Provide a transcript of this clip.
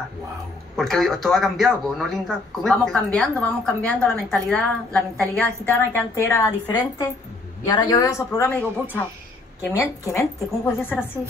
Wow. Porque todo ha cambiado, ¿no, Linda? Vamos cambiando la mentalidad gitana que antes era diferente. Y ahora yo veo esos programas y digo, pucha, qué mente, ¿cómo podía ser así?